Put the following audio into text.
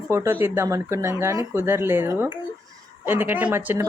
Photo తీద్దాం అనుకున్నాం కానీ కుదరలేదు. ఎందుకంటే మా చిన్న.